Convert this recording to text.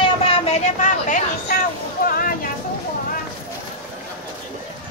要吧，买点吧，百米下午货啊，养生活啊。